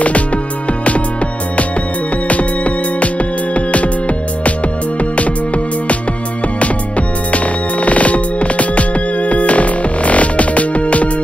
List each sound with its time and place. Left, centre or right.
2.2 s music: left
7.3 s music: left